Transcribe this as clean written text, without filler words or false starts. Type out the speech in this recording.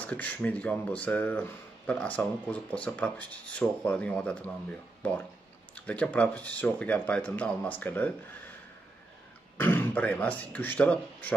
Tushmaydigan bo'lsa, bir asabim qo'zib qolsa, пропустить все qiladigan odatim ham bor. Lekin пропустить все qilgan paytimda алмазка lar bir emas, ikki uchtalab.